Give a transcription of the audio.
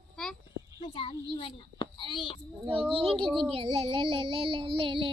हाँ, मज़ाक।